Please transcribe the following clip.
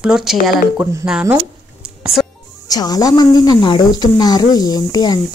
Explore చేయాలనుకుంటున్నాను. So చాలామంది నన్ను అడుగుతున్నారు ఏంటి అంటే.